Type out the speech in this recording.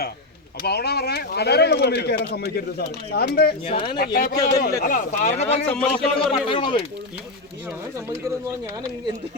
അപ്പൊ അവിടെ പറഞ്ഞേ. ആധാരമുള്ള ഭൂമിയിൽ കയറാൻ സമ്മതിക്കരുത് സാർ. സാറിന്റെ ഞാൻ എനിക്കതല്ല, ഞാൻ സമ്മതിക്കില്ലെന്ന് പറഞ്ഞു. ഞാൻ സമ്മതിക്കരുതെന്ന് പറഞ്ഞാൽ ഞാൻ എന്ത്?